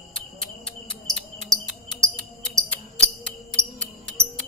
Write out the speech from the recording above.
(no speech)